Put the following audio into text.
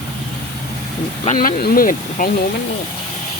มันมืดของหนูมันมืด